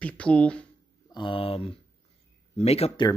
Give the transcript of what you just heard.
People make up their